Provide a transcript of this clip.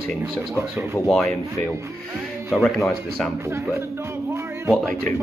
Tinge, so it's got sort of Hawaiian feel. So I recognise the sample, but what they do